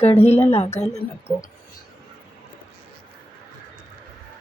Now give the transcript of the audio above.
कढईला लागायला नको.